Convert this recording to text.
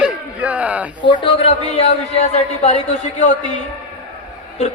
Photography या विषयासाठी पारितोषिके होती.